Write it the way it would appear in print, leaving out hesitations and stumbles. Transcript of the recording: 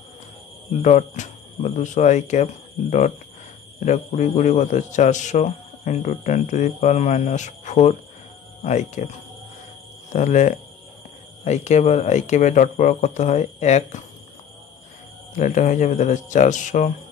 Dot বা 200 I cap dot, এটা 20 20 কত? 400 into 10 to the power minus 4 i cap। তাহলে I cap R I ক্যাপের dot product কত হয়? এক। তাহলে এটা হয়ে যাবে তাহলে 400।